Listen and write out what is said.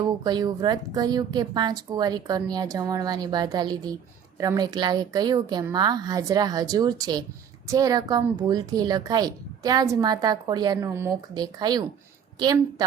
એવું કયું વ્રત કર્યું કે પાંચ કુંવારી કન્યા જમણવાની બાધા લીધી? રમણીકલાલે કહ્યું કે મા હાજરા હજૂર છે. જે રકમ ભૂલથી લખાઈ ત્યાં જ માતા ખોડિયારનું મુખ દેખાયું. કેમ?